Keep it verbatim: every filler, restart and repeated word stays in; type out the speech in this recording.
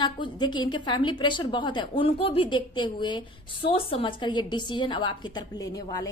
कुछ। देखिए इनके फैमिली प्रेशर बहुत है, उनको भी देखते हुए सोच समझकर ये डिसीजन अब आपकी तरफ लेने वाले।